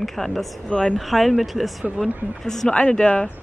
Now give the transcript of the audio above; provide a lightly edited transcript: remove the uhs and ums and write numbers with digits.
Kann, das so ein Heilmittel ist für Wunden. Das ist nur eine der